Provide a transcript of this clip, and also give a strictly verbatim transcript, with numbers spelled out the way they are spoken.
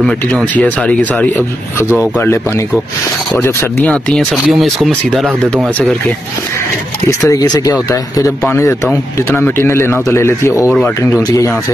मिट्टी जो सी है सारी की सारी अब्जॉर्ब कर ले पानी को। और जब सर्दियाँ आती हैं, सर्दियों में इसको मैं सीधा रख देता हूँ ऐसे करके। इस तरीके से क्या होता है कि जब पानी देता हूँ, जितना मिट्टी ने लेना होता ले लेती है, ओवर वाटरिंग जो सी है यहाँ से।